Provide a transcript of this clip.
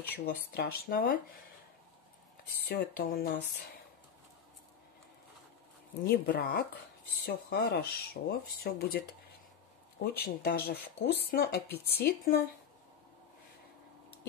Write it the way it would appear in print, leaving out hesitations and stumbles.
Ничего страшного. Все это у нас не брак. Все хорошо. Все будет очень даже вкусно, аппетитно.